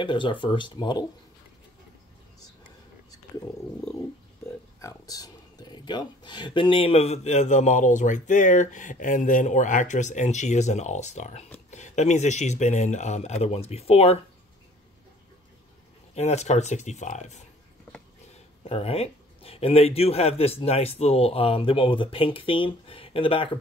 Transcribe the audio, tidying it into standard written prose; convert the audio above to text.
There's our first model. Let's go a little bit out. There you go. The name of the model is right there, and then or actress, and she is an all-star. That means that she's been in other ones before. And that's card 65. All right. And they do have this nice little, they went with a pink theme in the back, or